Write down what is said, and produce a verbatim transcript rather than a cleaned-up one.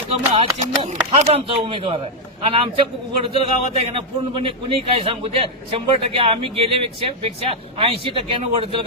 कमळ हा चिन्ह हाच आमचा उमेदवार आहे. आणि आमच्या वडजल गावात आहे का ना, पूर्णपणे कुणी काय सांगू द्या, शंभर टक्के आम्ही गेल्यापेक्षा पेक्षा ऐंशी टक्क्यानं वडजल.